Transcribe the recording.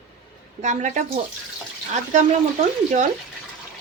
গামলাটা আধ গামলা মতন জল।